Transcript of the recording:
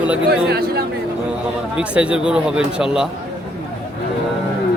কিন্তু বিগ সাইজের গরু হবে ইনশাল্লাহ। তো।